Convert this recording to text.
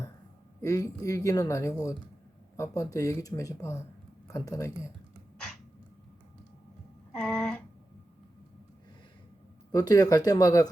일기는 아니고 아빠한테 얘기 좀 해줘봐. 간단하게. 롯데리아 갈 때마다.